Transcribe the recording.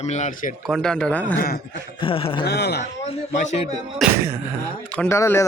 తమిళనాడు షేట్. కొంటా అంటాడా? మా షేట్. కొంటాడా లేదా?